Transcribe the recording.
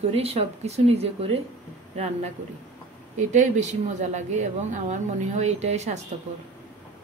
করি, সব কিছু নিজে করে রান্না করি। এটাই বেশি মজা লাগে এবং আমার মনে হয় এটাই স্বাস্থ্যকর।